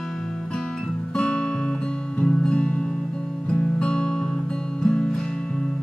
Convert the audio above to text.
(no speech)